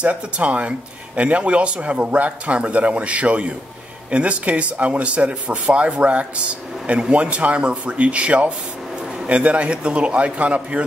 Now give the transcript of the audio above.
Set the time, and now we also have a rack timer that I want to show you. In this case, I want to set it for 5 racks and 1 timer for each shelf. And then I hit the little icon up here.